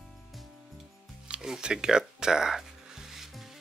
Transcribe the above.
And to get